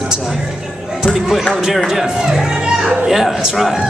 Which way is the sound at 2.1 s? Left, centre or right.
Right.